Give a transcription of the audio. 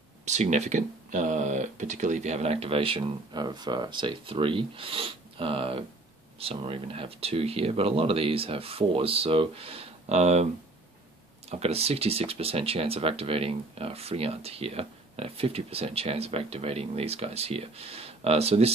Significant, particularly if you have an activation of, say, 3. Some even have 2 here, but a lot of these have 4s. So I've got a 66% chance of activating Friant here, and a 50% chance of activating these guys here. So this